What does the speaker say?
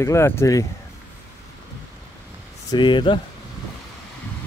Gledatelji, srijeda.